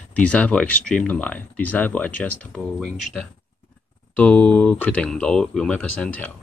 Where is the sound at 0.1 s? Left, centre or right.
Centre.